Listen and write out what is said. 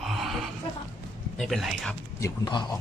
ไม่เป็นไรครับ เดี๋ยวคุณพ่อออก